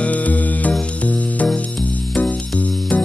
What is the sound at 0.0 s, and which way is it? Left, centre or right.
Music, left.